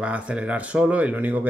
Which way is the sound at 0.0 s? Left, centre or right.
Centre.